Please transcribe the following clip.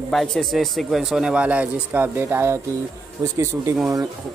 Bike से sequence होने वाला है, जिसका अपडेट आया कि उसकी शूटिंग।